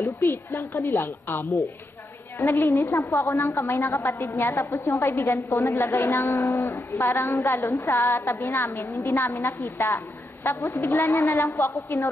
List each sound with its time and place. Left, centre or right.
0.0 s a woman's voice: left
1.0 s a woman's voice: left
2.3 s a woman's voice: left
4.4 s a woman's voice: left
6.7 s a woman's voice: left